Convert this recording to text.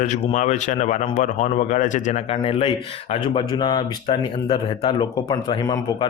ગુમાવે છે અને વારંવાર હોર્ન વગાડે છે, જેના કારણે લઈ આજુબાજુના વિસ્તારની અંદર રહેતા લોકો પણ ત્રાહિમામ પોકાર.